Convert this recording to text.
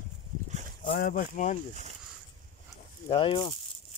آه يا باشمهندس. أيوه.